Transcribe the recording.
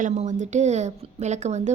வந்துட்டு விளக்கு வந்து.